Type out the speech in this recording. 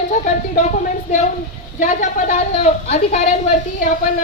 त्यांच्याकडची डॉक्युमेंट्स देऊन ज्या ज्या पदा अधिकाऱ्यांवरती आपण.